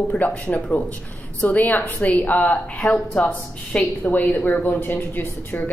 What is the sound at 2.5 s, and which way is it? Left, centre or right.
A woman's voice, centre.